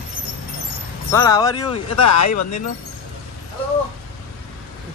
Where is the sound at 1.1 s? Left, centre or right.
Centre.